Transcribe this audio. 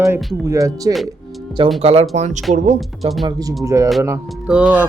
একটু বোঝা যাচ্ছে, যখন কালার পাঞ্চ করব তখন আর কিছু বোঝা যাবে না। তো।